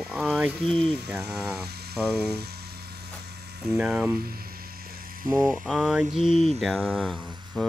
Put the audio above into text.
A Di Đà Phật. Nam mô A Di Đà Phật.